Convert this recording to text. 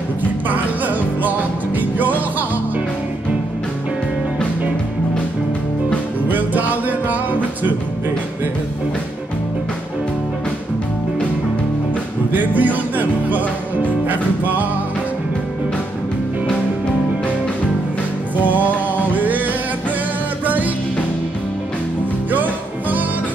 Keep my love locked in your heart. Well, darling, I'll return it then. Then we'll never have to part. For it may break your heart.